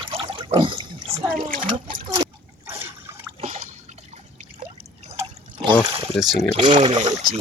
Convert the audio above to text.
ও, চিংড়ি।